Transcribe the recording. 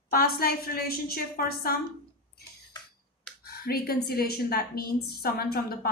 Past life relationship for some. Reconciliation, that means someone from the